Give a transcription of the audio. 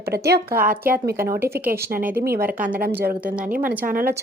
ప్రతి ఒక్క ఆధ్యాత్మిక నోటిఫికేషన్ అనేది మీ వరకు అందడం జరుగుతుందని మన ఛానల్లో.